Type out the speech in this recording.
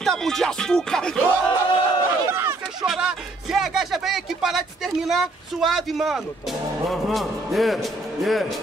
Tá bom de açúcar. Você chorar, ZH já vem aqui parar de exterminar. Suave, mano. Yeah.